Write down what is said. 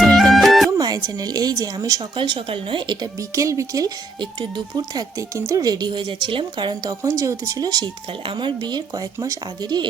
Welcome back to my channel. এই যে আমি সকাল সকাল নয়, এটা বিকেল বিকেল একটু দুপুর থাকতেই কিন্তু রেডি হয়ে যাচ্ছিলাম, কারণ তখন যেহেতু ছিল শীতকাল। আমার বিয়ের কয়েক মাস আগেরই।